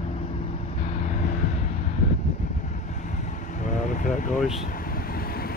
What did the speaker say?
Wow, look at that, guys.